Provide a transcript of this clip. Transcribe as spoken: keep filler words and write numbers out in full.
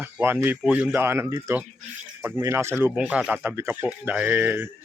One way po yung daanan dito. Pag may nasa lubong ka, tatabi ka po dahil.